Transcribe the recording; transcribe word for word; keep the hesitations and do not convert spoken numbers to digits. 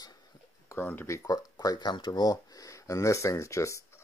Grown to be quite, quite comfortable. And this thing's just